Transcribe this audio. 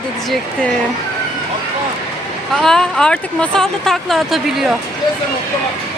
Diyecektim. Aa, artık Masal da takla atabiliyor.